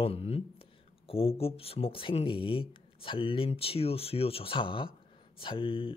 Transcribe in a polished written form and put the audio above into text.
고급 수목 생리, 산림치유 수요 조사,